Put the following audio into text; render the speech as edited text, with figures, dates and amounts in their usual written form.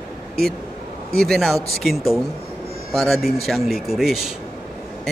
It even out skin tone para din siyang licorice.